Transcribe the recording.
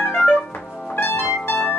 (no speech)